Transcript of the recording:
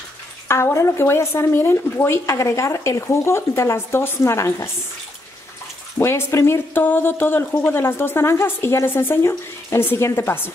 Ahora lo que voy a hacer, miren, voy a agregar el jugo de las dos naranjas. Voy a exprimir todo el jugo de las dos naranjas y ya les enseño el siguiente paso.